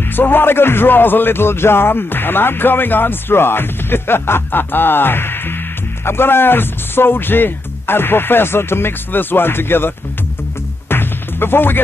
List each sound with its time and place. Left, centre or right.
0.1 s speech: left
10.9 s music: left